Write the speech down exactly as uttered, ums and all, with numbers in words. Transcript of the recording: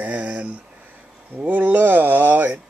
And voila, it